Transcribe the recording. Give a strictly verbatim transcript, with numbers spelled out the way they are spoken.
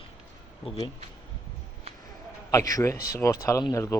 Bugün Aküve sigortanın nerede?